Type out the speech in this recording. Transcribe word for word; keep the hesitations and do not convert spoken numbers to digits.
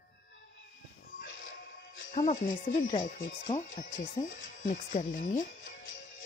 हम अपने सभी ड्राई फ्रूट्स को अच्छे से मिक्स कर लेंगे।